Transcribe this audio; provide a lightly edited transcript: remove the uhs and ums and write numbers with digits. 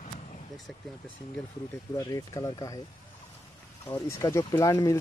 देख सकते हैं यहाँ पे सिंगल फ्रूट है, पूरा रेड कलर का है। और इसका जो प्लांट मिल।